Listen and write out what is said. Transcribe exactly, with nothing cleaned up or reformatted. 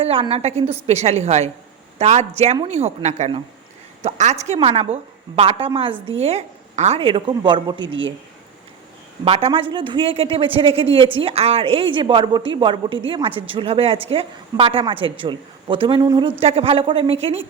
রান্নাটা কিন্তু স্পেশালি হয়, তা যেমনই হোক না কেন। তো আজকে বানাবো বাটা মাছ দিয়ে আর এরকম বরবটি দিয়ে। বাটা মাছগুলো ধুয়ে কেটে বেছে রেখে দিয়েছি। আর এই যে বরবটি, বরবটি দিয়ে মাছের ঝোল হবে আজকে, বাটা মাছের ঝোল। প্রথমে নুন হলুদটাকে ভালো করে মেখে নিচ্ছি।